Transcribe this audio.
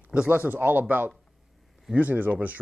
This lesson is all about using these open